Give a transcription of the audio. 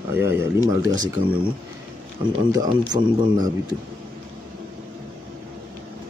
Ayayay, li mal trase kanmenm wi. Ann pran la pito.